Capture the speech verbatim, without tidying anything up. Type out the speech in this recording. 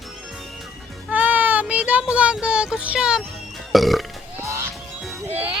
Aa, midem bulandı. Kusacağım.